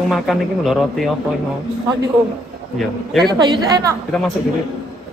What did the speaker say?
Makan iki lho, roti apa ini mau? Roti Om. Iya. Ya Ini Bayu sih enak. Kita masuk dulu.